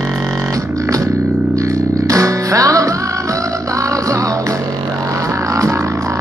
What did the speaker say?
Found the bottom of the bottle's always dry.